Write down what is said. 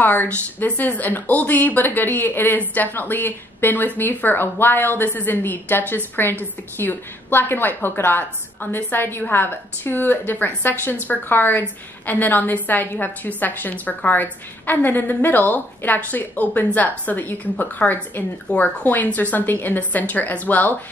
Charged. This is an oldie but a goodie. It has definitely been with me for a while. This is in the Duchess print. It's the cute black and white polka dots. On this side you have two different sections for cards, and then on this side you have two sections for cards, and then in the middle it actually opens up so that you can put cards in or coins or something in the center as well.